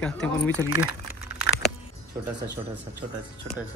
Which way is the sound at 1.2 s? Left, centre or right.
Centre.